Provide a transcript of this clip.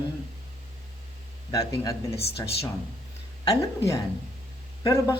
Dating administrasyon. Alam mo yan. Pero bakit